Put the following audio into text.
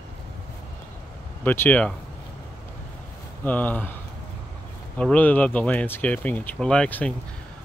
But yeah, I really love the landscaping. It's relaxing.